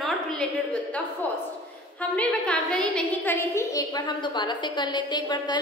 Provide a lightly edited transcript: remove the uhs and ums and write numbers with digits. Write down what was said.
Not related with the first. हमने vocabulary नहीं करी थी, एक बार हम दोबारा से कर लेते हैं, एक बार कर।